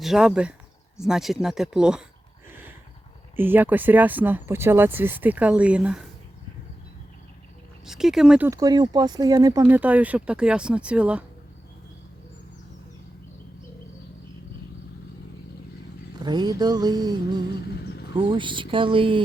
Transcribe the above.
Жаби, значить, на тепло. І якось рясно почала цвісти калина. Скільки ми тут корів пасли, я не пам'ятаю, щоб так рясно цвіла. При долині кущ калини.